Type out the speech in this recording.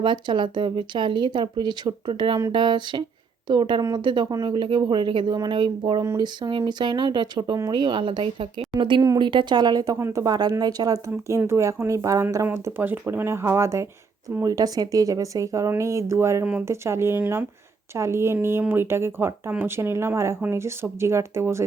আবার চালাতে হবে, চালিয়ে তারপরে যে ছোট্ট ড্রামটা আছে তো ওটার মধ্যে তখন ওইগুলোকে ভরে রেখে দেবো। মানে ওই বড় মুড়ির সঙ্গে মিশাই না, ওটা ছোটো মুড়ি আলাদাই থাকে। অন্যদিন মুড়িটা চালালে তখন তো বারান্দায় চালাতাম, কিন্তু এখন এই বারান্দার মধ্যে প্রচুর পরিমাণে হাওয়া দেয়, তো মুড়িটা সেঁতিয়ে যাবে, সেই কারণেই এই দুয়ারের মধ্যে চালিয়ে নিলাম। চালিয়ে নিয়ে মুড়িটাকে ঘরটা মুছে নিলাম। আর এখন এই যে সবজি কাটতে বসে।